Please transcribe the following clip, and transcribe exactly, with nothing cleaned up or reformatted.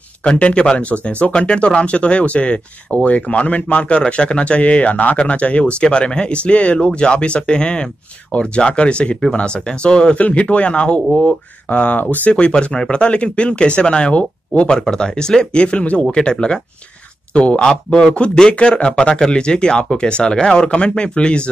Content के बारे में सोचते हैं। सो कंटेंट तो राम सेतु है, उसे वो एक मॉन्यूमेंट मानकर रक्षा करना चाहिए या ना करना चाहिए उसके बारे में है, इसलिए लोग जा भी सकते हैं और जाकर इसे हिट भी बना सकते हैं। So film hit हो या ना हो वो आ, उससे कोई फर्क नहीं पड़ता, लेकिन फिल्म कैसे बनाया हो वो फर्क पड़ता है। इसलिए ये फिल्म मुझे ओके टाइप लगा। तो आप खुद देखकर पता कर लीजिए कि आपको कैसा लगा है और कमेंट में प्लीज।